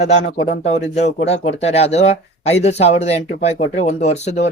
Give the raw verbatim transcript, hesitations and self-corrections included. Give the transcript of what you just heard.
ಅನುದಾನ ಕೊಡುವಂತವ್ರು ಇದ್ದರು ಕೂಡ ಕೊಡ್ತಾರೆ. ಅದು ಐದು ಸಾವಿರದ ಎಂಟು ರೂಪಾಯಿ ಕೊಟ್ರೆ ಒಂದು ವರ್ಷದವರೆಗೆ.